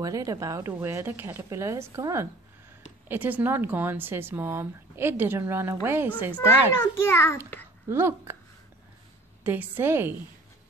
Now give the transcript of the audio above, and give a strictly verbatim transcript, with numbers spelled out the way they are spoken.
Worried about where the caterpillar is gone. It is not gone, says Mom. It didn't run away, says Dad. Look up. Look, they say.